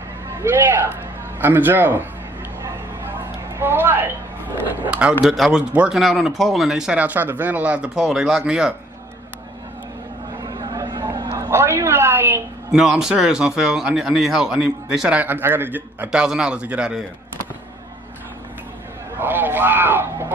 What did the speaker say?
Yeah. I'm in jail. For what? I was working out on the pole and they said I tried to vandalize the pole. They locked me up. Are you lying? No, I'm serious, Uncle Phil. I need help. They said I gotta get $1,000 to get out of here. Oh, wow.